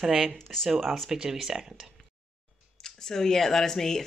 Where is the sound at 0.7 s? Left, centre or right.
Centre.